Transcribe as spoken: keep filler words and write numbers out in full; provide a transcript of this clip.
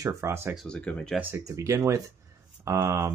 Sure, Frost Hex was a good Majestic to begin with. Um,